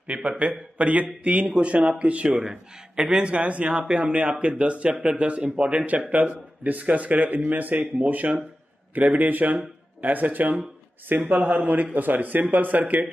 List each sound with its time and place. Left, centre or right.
0.0 s a man's voice: right
2.4 s a man's voice: centre
3.2 s speech: right